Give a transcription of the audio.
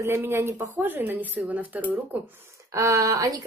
Для меня не похожий, нанесу его на вторую руку. Они